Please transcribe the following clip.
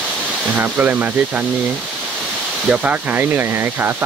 นะครับ ก็เลยมาที่ชั้นนี้ เดี๋ยวพักหายเหนื่อยหายขา